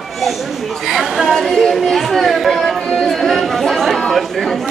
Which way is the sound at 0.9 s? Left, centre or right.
Centre.